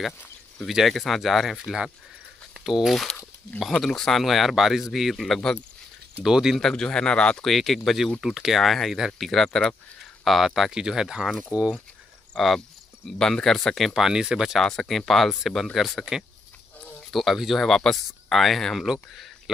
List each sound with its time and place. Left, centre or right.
0.7 s speech: centre
6.7 s a man's voice: centre
7.4 s speech: centre
10.7 s speech: centre
11.5 s speech: right
12.4 s speech: centre
14.6 s speech: centre
17.1 s speech: centre